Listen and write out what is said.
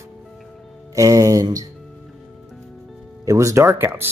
And it was dark outside.